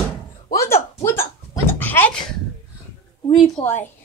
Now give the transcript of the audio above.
What the heck? Replay.